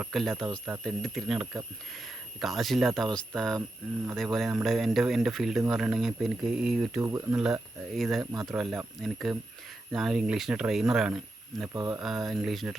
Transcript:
ഉറക്കമില്ലാത്ത അവസ്ഥ, തെണ്ടി തിരിഞ്ഞ് നടക്കുക, കാശില്ലാത്ത അവസ്ഥ. അതേപോലെ നമ്മുടെ എന്റെ ഫീൽഡ് എന്ന് പറഞ്ഞിട്ടുണ്ടെങ്കിൽ ഇപ്പോൾ എനിക്ക് ഈ യൂട്യൂബ് എന്നുള്ള ഇത് മാത്രമല്ല, ഞാനൊരു ഇംഗ്ലീഷിന്റെ ട്രെയിനറാണ്. അപ്പോൾ ഇംഗ്ലീഷിന്റെ.